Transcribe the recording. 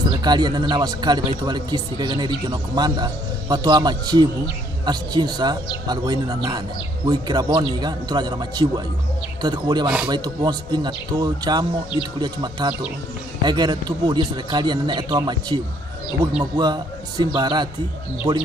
Serikali enene na abasikari baito bare Kisii iga iga na regional commander batoe amachibu ase chinsa 48. Goikera bono iga ntoranyora amachibu aywo. Toete koboria abanto baito bonsi pi ng'a toche amo rituko ria Jumatatu egere toborie serikali enene etoe amachibu. Obogima bwa Simba Arati mbori.